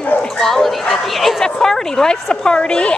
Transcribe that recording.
Quality. It's a party. Life's a party.